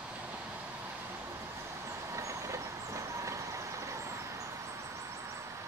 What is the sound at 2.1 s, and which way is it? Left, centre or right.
Vehicle, right.